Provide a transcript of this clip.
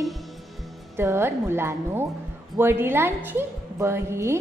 तर मुलांनो, वडिलांची बहीण.